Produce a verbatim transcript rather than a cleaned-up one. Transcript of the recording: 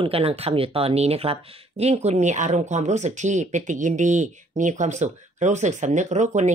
คุณกำลังทำอยู่ตอนนี้นะครับ ยิ่งคุณมีอารมณ์ความรู้สึกที่ปิติยินดี มีความสุข รู้สึกสำนึกรู้คุณใน